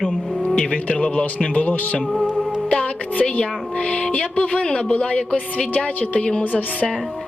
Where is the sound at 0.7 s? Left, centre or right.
Left.